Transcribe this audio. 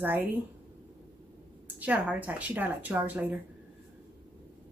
Anxiety. She had a heart attack. She died like 2 hours later.